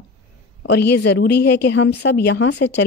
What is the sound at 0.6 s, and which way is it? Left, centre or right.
A woman's voice, left.